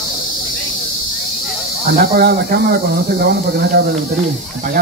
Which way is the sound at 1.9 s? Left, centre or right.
Right.